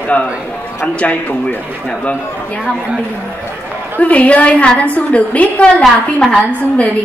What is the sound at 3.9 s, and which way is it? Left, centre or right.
A woman's voice, left.